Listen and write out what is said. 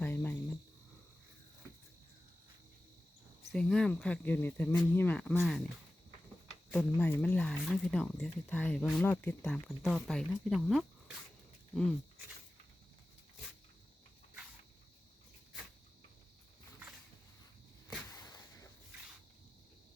ใบไม้มัน สิงามคักอยู่นี่แต่แม่นหิมะมานี่ ต้นไม้มันหลายนะพี่น้องเดี๋ยวสิถ่ายให้เบิ่งรอติดตามกันต่อไปนะพี่น้องเนาะ